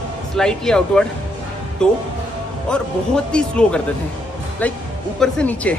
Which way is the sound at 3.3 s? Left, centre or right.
Centre.